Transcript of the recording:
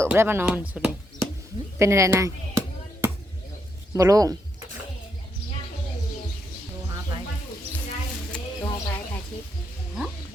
ได้มานอนสุดนี้ เป็นอะไรนาย บ่โล่ง โทรหาไป โทรไปถ่ายคลิป